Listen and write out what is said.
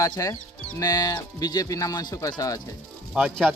છે ને બીજેપીના મનસુખ વસાવા છે. અચ્છા.